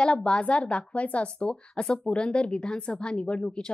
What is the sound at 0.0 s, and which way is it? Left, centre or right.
A woman's voice, centre.